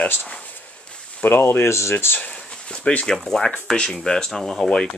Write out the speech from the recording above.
But all it is is it's basically a black fishing vest. I don't know how well you can